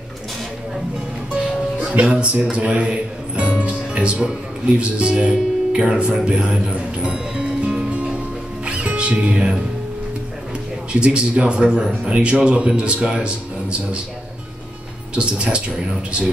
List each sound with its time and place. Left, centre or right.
2.0 s speech: right
7.0 s music: right
10.9 s speech: right
15.1 s speech: right